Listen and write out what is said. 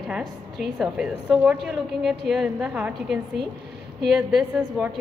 Has three surfaces. So what you're looking at here in the heart, you can see here, this is what